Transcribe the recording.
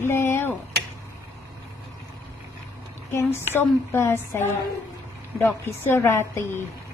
แล้ว แกงส้มปลาใส่ดอกผีเสื้อราตรี